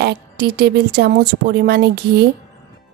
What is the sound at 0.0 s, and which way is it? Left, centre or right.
A woman's voice, right.